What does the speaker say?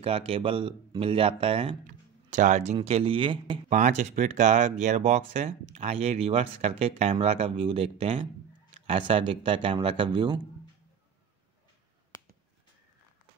का केबल मिल जाता है चार्जिंग के लिए। 5 स्पीड का गियर बॉक्स है। आइए रिवर्स करके कैमरा का व्यू देखते हैं। ऐसा दिखता है कैमरा का व्यू।